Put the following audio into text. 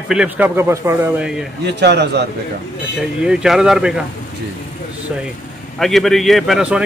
Philips का आपका पास पड़ा हुआ है ये? ये 4000 रुपये का। अच्छा, ये 4000 रुपये का। जी सही। आगे फिर ये पैनासोनिक।